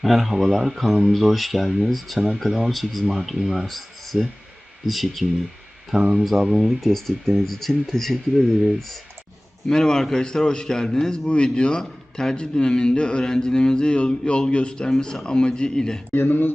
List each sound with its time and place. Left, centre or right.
0.0 s speech: centre
5.9 s speech: centre
9.6 s a man's voice: centre
16.1 s speech: left